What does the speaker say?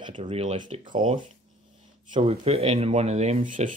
at a realistic cost. So we put in one of them systems.